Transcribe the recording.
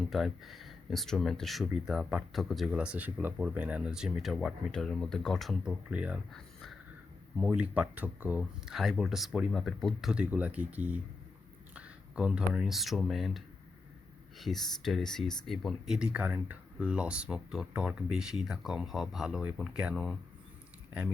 Type ইনস্ট্রুমেন্টের সুবিধা, পার্থক্য যেগুলো আছে সেগুলো পড়বেন। Energy metre, watt মিটারের মধ্যে গঠন প্রক্রিয়ার মৌলিক পার্থক্য, হাই ভোল্টেজ পরিমাপের পদ্ধতিগুলো কী কী, কোন ধরনের ইনস্ট্রুমেন্ট হিস্টেরেসিস এবং eddy current loss মুক্ত, টর্ক বেশি না কম হওয়া ভালো এবং কেন।